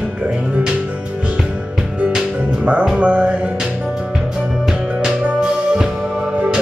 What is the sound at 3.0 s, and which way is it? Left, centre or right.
Music, right.